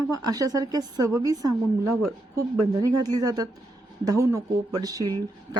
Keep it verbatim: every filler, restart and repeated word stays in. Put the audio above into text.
अशासारख्या सबबी सांगून मुलावर खूप बंधने घातली जातात. धावू नको, पडशील.